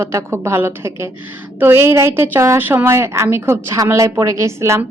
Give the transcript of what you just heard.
খুব ভালো থাকে। তো এই রাইডে চড়ার সময় আমি খুব ঝামেলায় পড়ে গেছিলাম।